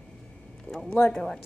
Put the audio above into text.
No wonder.